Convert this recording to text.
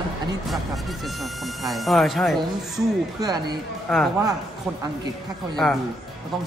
อันนี้ราคาพิเศษสำหรับคนไทย ใช่ ผมสู้เพื่ออันนี้ เพราะว่าคนอังกฤษถ้าเขาอยากดูเขาต้อง